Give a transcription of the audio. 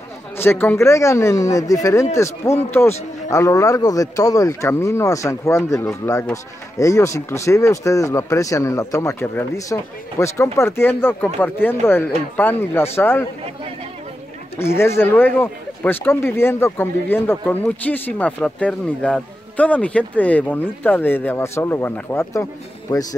Se congregan en diferentes puntos a lo largo de todo el camino a San Juan de los Lagos. Ellos inclusive, ustedes lo aprecian en la toma que realizo, pues compartiendo el pan y la sal, y desde luego, pues conviviendo con muchísima fraternidad. Toda mi gente bonita de Abasolo, Guanajuato, pues.